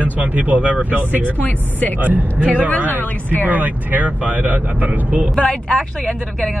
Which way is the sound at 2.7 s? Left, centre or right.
Left.